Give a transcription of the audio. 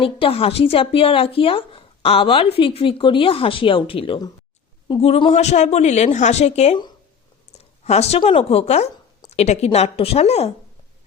খানিকটা হাসি চাপিয়া রাখিয়া আবার ফিক ফিক করিয়া হাসিয়া উঠিল। গুরুমহাশয় বলিলেন, হাসে কে? হাসছ কেন খোকা? এটা কি নাট্যশালা?